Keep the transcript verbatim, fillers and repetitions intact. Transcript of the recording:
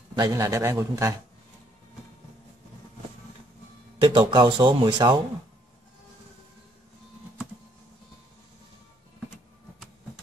Đây chính là đáp án của chúng ta. Tiếp tục câu số mười sáu.